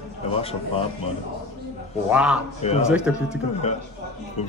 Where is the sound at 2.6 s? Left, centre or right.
Centre.